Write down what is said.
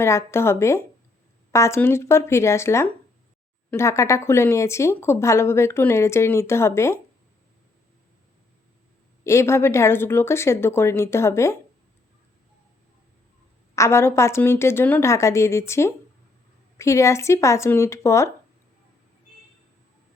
রাখতে হবে। 5 মিনিট পর ফিরে আসলাম। ঢাকাটা খুলে নিয়েছি। খুব ভালোভাবে একটু নেড়েচেড়ে নিতে হবে। এইভাবে ঢ্যাঁড়সগুলোকে সেদ্ধ করে নিতে হবে। আবারও 5 মিনিটের জন্য ঢাকা দিয়ে দিচ্ছি। ফিরে আসছি 5 মিনিট পর।